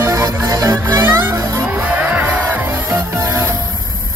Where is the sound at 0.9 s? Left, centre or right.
Right.